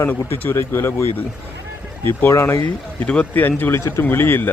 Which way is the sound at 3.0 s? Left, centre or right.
Centre.